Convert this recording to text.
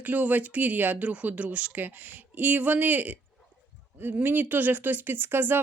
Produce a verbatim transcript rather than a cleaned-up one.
Виклювати пір'я друг у дружки. І вони, мені теж хтось підсказав.